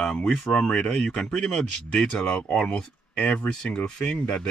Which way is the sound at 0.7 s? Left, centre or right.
Left.